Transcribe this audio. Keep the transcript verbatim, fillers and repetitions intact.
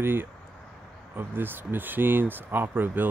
Of this machine's operability.